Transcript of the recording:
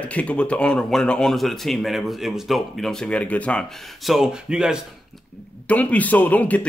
To kick it with the owner, one of the owners of the team, man. It was dope. You know what I'm saying? We had a good time. So you guys, don't get the